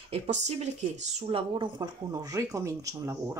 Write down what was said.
È possibile che sul lavoro qualcuno ricomincia un lavoro.